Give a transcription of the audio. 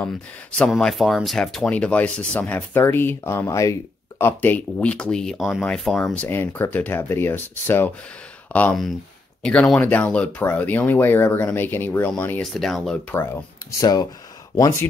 Some of my farms have 20 devices, some have 30. I update weekly on my farms and CryptoTab videos. So you're going to want to download Pro. The only way you're ever going to make any real money is to download Pro. So once you